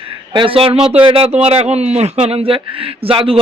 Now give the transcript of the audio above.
এই চশমা তো এটা তোমার এখন মনে করেন যে জাদুঘর।